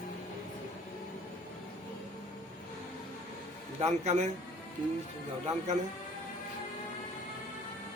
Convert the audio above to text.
ডান কানে, ডান কানে।